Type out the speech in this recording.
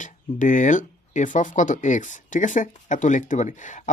Del F of কত? X, ঠিক আছে? এত লিখতে পারি।